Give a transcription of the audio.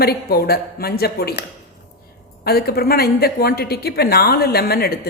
Turmeric powder, மஞ்சப்பொடி. அதுக்கப்புறமா நான் இந்த குவான்டிட்டிக்கு இப்போ 4 லெமன் எடுத்து.